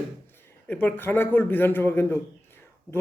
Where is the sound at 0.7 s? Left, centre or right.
Left.